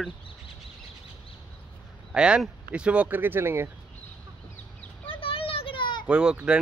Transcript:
अयान इस पे वॉक करके चलेंगे। कोई वो डर।